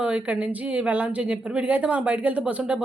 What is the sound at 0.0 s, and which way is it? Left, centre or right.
A woman's voice, centre.